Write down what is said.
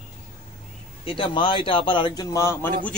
এটা মা, এটা আবার আরেকজন মা, মানে বুঝি।